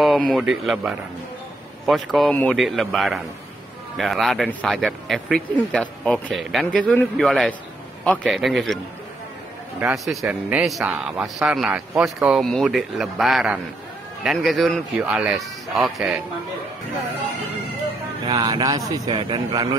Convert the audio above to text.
Mudik Lebaran. Posko Mudik Lebaran. Der Raden Sajat, everything just okay. Danke schön für alles. Okay, danke schön. Das ist Nesa Basarnas Posko Mudik Lebaran. Danke schön für alles. Okay. Ja, das ist dan Ranu.